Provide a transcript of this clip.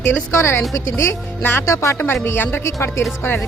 తెలుసుకోవాలని అనిపించింది. నాతో పాటు మరి మీ అందరికీ కూడా తెలుసుకోవాలని.